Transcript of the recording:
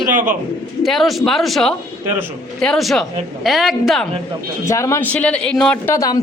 টাকা কম। 1300, 1200। 1300। 1300। একদম। একদম। একদম 1300। জার্মান শিলের এই নটটা দাম।